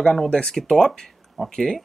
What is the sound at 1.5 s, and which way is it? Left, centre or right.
Speech, centre.